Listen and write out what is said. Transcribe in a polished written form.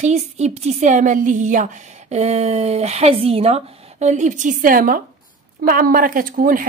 ابتسامة اللي هي حزينة. الابتسامة ما عمرها كتكون.